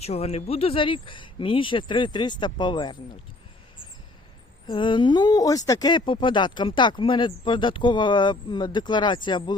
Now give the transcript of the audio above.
Нічого не буду за рік, мені ще 3300 повернуть. Ну, ось таке по податкам. Так, в мене податкова декларація була.